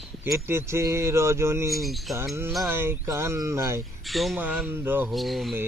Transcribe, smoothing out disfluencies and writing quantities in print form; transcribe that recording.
কেটেছে রজনী কান্নায় কান্নায় তোমার রহমে।